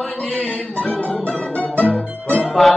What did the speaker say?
Μου.